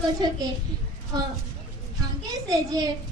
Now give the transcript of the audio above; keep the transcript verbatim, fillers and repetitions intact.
છો કે અ, આમ કે છે જે.